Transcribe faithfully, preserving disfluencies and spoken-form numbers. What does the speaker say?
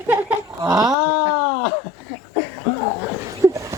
Ah.